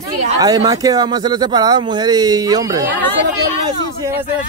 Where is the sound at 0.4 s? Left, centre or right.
Centre.